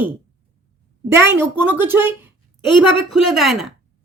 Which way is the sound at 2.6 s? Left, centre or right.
Centre.